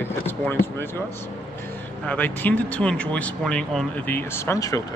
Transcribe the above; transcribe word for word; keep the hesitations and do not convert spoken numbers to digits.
Had spawnings from these guys. Uh, they tended to enjoy spawning on the sponge filter.